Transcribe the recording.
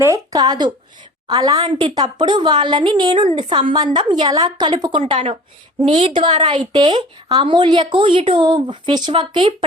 కాదు. అలాంటి తప్పుడు వాళ్ళని నేను సంబంధం ఎలా కలుపుకుంటాను? నీ ద్వారా అయితే అమూల్యకు ఇటు విశ్వకి.